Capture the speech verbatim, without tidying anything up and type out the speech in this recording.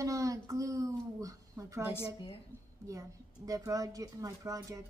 Gonna glue my project. The spear? Yeah, the project, my project.